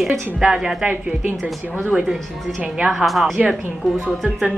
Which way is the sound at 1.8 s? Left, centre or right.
Centre.